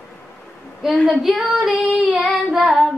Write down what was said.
'Cause the beauty and the